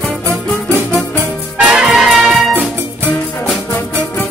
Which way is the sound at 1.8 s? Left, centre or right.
Centre.